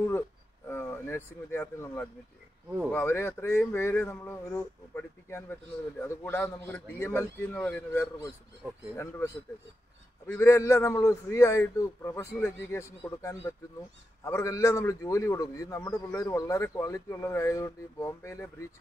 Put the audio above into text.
500 nursing വിദ്യാർത്ഥികൾ നമ്മൾ admit ചെയ്തു. അപ്പോൾ അവരെ എത്രയും പേര് നമ്മൾ ഒരു പഠിപ്പിക്കാൻ പറ്റുന്നത് വലിയ. അതുകൂടാതെ നമുക്കൊരു DMLT എന്ന് പറയുന്ന വേറൊരു കോഴ്സുണ്ട് 2 വർഷത്തേക്ക്. അപ്പോൾ ഇവരെല്ലാം നമ്മൾ ഫ്രീ ആയിട്ട് പ്രൊഫഷണൽ എഡ്യൂക്കേഷൻ കൊടുക്കാൻ പറ്റുന്നു. അവർക്കെല്ലാം നമ്മൾ ജോലി കൊടുക്കും. ഈ നമ്മുടെ പിള്ളേർ വളരെ ക്വാളിറ്റി ഉള്ളവരായതുകൊണ്ട് ഈ ബോംബെയിലെ ബ്രീച്ച്.